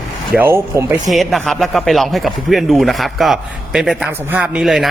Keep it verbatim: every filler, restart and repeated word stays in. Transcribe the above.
เดี๋ยวผมไป test นะครับ แล้วก็ไปลองให้กับเพื่อนๆดูนะครับ ก็เป็นไปตามสภาพนี้เลยนะ